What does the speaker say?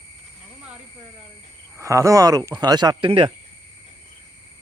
അത് മാറും, അത് ഷർട്ടിന്റെ.